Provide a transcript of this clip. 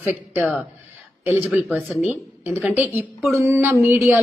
Perfect eligible person ని. ఎందుకంటే ఇప్పుడున్న మీడియా.